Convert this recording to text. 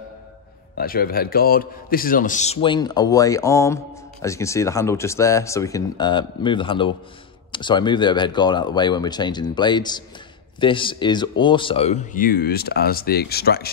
That's your overhead guard. This is on a swing away arm. As you can see, the handle just there, so we can move the handle, sorry, move the overhead guard out of the way when we're changing blades. This is also used as the extraction.